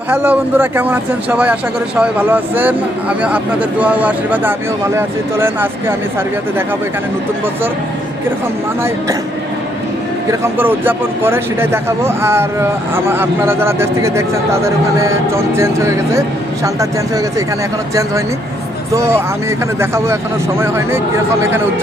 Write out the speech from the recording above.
Hello বন্ধুরা, কেমন আছেন সবাই? আশা করি সবাই ভালো আছেন। আমি আপনাদের দোয়া ও আশীর্বাদে আমিও ভালো আছি। চলেন আজকে আমি সার্বিয়াতে দেখাবো এখানে নতুন বছর কীরকম মানায়, কীরকম করে উদযাপন করে সেটাই দেখাবো। আর আপনারা যারা দেশ থেকে দেখছেন তাদের ওখানে চেঞ্জ হয়ে গেছে, সালটা চেঞ্জ হয়ে গেছে, এখানে এখনও চেঞ্জ হয়নি। তো আমি এখানে দেখাবো, এখনও সময় হয়নি কীরকম এখানে।